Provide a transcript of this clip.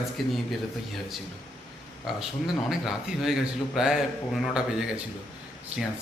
আজকে নিয়ে বেরোতে কি হয়েছিল। সন্ধ্যে না অনেক রাতই হয়ে গেছিলো, প্রায় 8:45 বেজে গেছিলো। শ্রেয়াংশ।